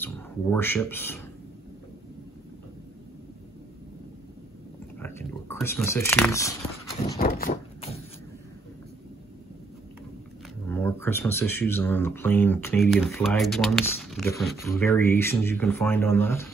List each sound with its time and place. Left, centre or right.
0.0 s speech: centre
5.0 s speech: centre
7.2 s a sound: left
10.7 s speech: centre